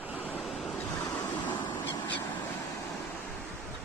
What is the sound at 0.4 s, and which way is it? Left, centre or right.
Waves, centre.